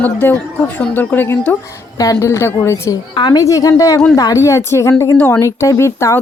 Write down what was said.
মধ্যেও খুব সুন্দর করে কিন্তু প্যান্ডেলটা করেছে। আমি যেখানটায় এখন দাঁড়িয়ে আছি এখানটা কিন্তু অনেকটাই ভিড়, তাও।